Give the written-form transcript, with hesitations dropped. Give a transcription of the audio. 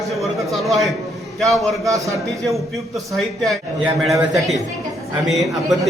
जे वर्ग चालू आहेत, त्या वर्गासाठी जे उपयुक्त साहित्य आहे. या मेळाव्यासाठी आम्ही आपत्ती.